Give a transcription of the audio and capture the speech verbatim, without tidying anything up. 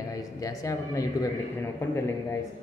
Guys जैसे आप अपना YouTube application open कर लेंगे गाइस।